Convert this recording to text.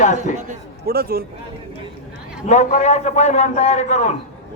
असते. पुढंच होऊन. लवकर यायचं पहिलवान तयारी करून.